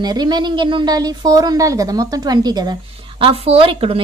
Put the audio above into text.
Remaining ఎన్ని ఉండాలి? 4 ఉండాలి కదా, మొత్తం 20 కదా. ఆ 4 ఇక్కడ ఉన్నాయి.